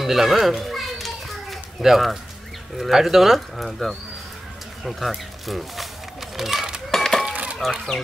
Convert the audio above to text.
দিলাম। হ্যাঁ দাও, আর একটু দাও না। হ্যাঁ দাও, থাক। হুম।